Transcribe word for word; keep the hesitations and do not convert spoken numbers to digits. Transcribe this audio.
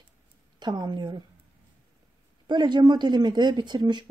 tamamlıyorum. Böylece modelimi de bitirmiş.